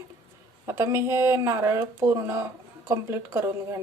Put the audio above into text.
आता मी हे नारळ पूर्ण कंप्लीट करून घेणार.